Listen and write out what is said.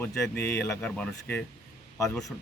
পঞ্চায়েত নিয়ে এই এলাকার মানুষকে 5 বছর।